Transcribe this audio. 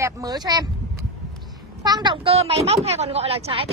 Đẹp mới cho em. Khoang động cơ máy móc hay còn gọi là trái.